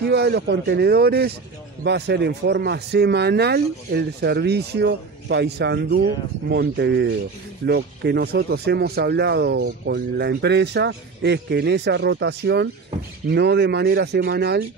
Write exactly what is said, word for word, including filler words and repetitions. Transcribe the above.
De los contenedores va a ser en forma semanal el servicio Paysandú-Montevideo. Lo que nosotros hemos hablado con la empresa es que en esa rotación, no de manera semanal,